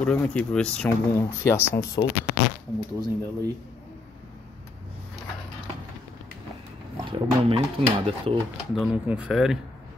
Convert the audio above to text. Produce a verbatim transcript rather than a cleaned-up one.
Procurando aqui pra ver se tinha alguma fiação solta. O motorzinho dela aí. Até o momento nada, tô dando um confere.